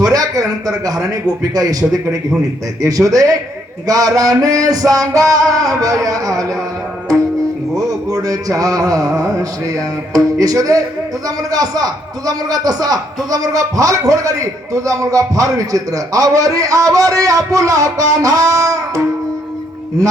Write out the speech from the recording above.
चोऱ्या केल्यानंतर गाराणे गोपिका यशोदेकडे घेऊन येत आहेत. यशोदे, गाराने सांगावया आल्या गोकुळच्या श्रेया. यशोदे, तुझा मुलगा असा, तुझा मुलगा तसा, तुझा मुलगा फार घोडगरी, तुझा मुलगा फार विचित्र. आवरी आवरी आपुला कान्हा.